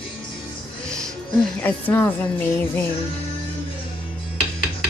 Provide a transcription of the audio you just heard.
It smells amazing.